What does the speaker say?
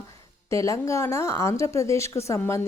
తెలంగాణ, ఆంధ్రప్రదేశ్కు సంబంధించి.